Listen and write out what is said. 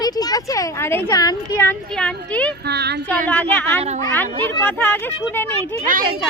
ঠিক আছে। আর এই যে aunty aunty aunty, চলো আগে আন্টির কথা আগে শুনে নিই, ঠিক আছে?